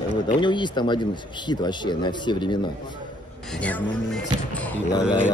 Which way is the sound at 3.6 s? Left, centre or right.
Centre.